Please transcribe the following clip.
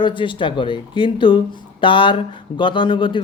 চেষ্টা করে, কিন্তু তার গতানুগতিক।